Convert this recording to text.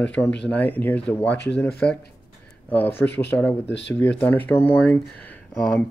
Thunderstorms tonight, and here's the watches in effect. First, we'll start out with the severe thunderstorm warning.